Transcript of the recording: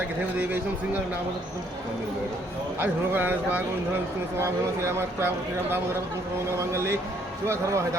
దేవేశం సింగ నామ మంగళ్యే శివ సర్వ.